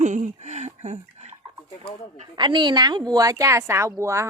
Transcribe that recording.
อันนี้นางบัวจ้าสาวบัว